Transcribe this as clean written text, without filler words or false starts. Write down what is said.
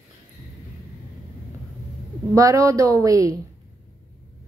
Borodowe.